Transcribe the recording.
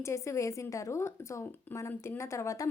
చేసి వేసింటారు. సో మనం తిన్న తర్వాత.